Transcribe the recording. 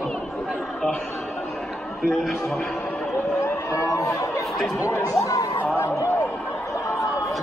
Yeah. These boys.